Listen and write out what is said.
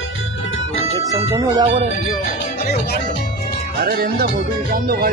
Injection तो नहीं हो जाएगा रे? अरे रहने दो, फोटो खिंचा दो खाली।